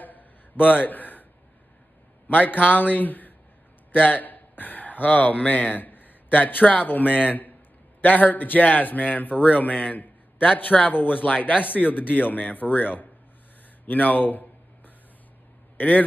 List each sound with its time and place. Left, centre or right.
0.0 s a sound: left
2.2 s a man's voice: left
10.5 s a man's voice: left